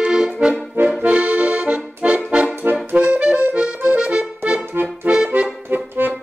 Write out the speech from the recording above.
(no speech)